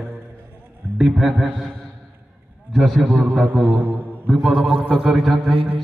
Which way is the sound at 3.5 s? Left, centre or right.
Right.